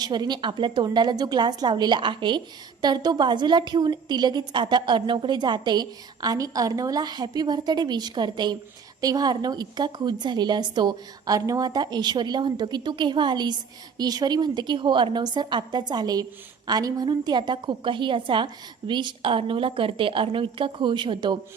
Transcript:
ईश्वरीने आपल्या तोंडाला जो ग्लास लावलेला आहे तर तो बाजूला ठेवून ती लगेच आता अर्णवकडे जाते आणि अर्णवला happy birthday wish करते. तेव्हा अर्णव इतका खुश झालेला असतो. अर्णव आता ईश्वरीला म्हणतो की तू केव्हा आलीस? ईश्वरी म्हणते की हो अर्णव सर, आत्ताच आले. आणि म्हणून ती आता खूप काही असा विश अर्णवला करते. अर्णव इतका खुश होतो.